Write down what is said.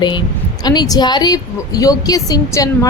અને જ્યારે યોગ્ય સિંચન.